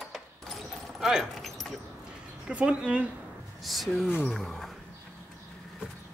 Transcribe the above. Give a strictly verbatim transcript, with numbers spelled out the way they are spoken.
Ah ja, hier. Gefunden. So.